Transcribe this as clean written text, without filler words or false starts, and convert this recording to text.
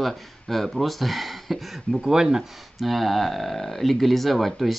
просто буквально легализовать. То есть